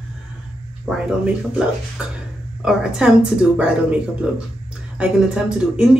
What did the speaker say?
Bridal makeup look, or attempt to do bridal makeup look. I can attempt to do indie.